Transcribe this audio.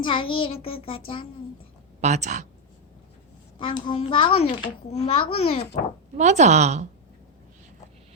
자기 일은 끝까지 하는데. 맞아. 난 공부하고 놀고 공부하고 놀고. 맞아.